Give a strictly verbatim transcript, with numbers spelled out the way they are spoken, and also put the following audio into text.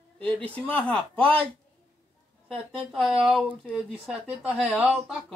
Ele disse, mas rapaz, setenta real, eu disse, setenta real tá caro.